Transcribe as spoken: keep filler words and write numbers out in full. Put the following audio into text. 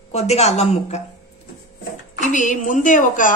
కొద్దిగా అల్లం ముక్క. ఇవి ముందే ఒక